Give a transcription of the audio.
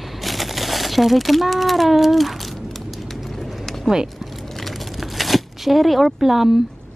Cherry tomato. Wait. Cherry or plum?